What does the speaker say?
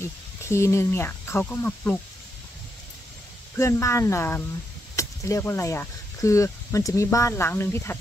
ทีนึงเนี่ยเขาก็มาปลุก เพื่อนบ้าน จะเรียกว่าอะไรอ่ะ คือมันจะมีบ้านหลังหนึ่งที่ถัด